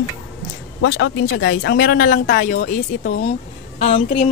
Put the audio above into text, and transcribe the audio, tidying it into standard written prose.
Wash out din siya, guys. Ang meron na lang tayo is itong cream.